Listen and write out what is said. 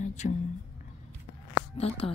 Tseem tab tom.